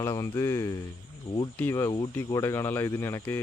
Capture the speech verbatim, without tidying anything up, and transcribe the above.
வந்து ஊட்டி ஊட்டி கொடைக்கானலாக இதுன்னு எனக்கே.